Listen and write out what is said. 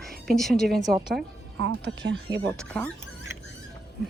59 zł. O, takie jabłka.